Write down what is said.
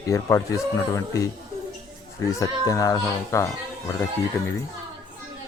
ఏర్పాటు చేసుకున్నటువంటి శ్రీ సత్యనారాయణ యొక్క వ్రత పీఠం ఇది.